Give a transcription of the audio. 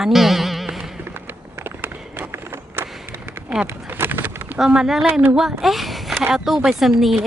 นี่เอง แอบ ตอนมาแรกๆนึกว่า เอ๊ะ ใครเอาตู้ไปรษณีย์